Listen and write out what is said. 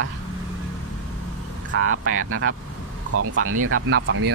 ขา 8 นะครับ ของฝั่งนี้ครับ นับฝั่งนี้